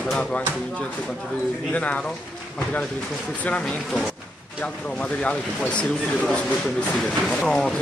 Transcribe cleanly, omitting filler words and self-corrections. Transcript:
Recuperato anche un'ingente quantità di denaro, materiale per il confezionamento e altro materiale che può essere utile per lo sviluppo investigativo. Sono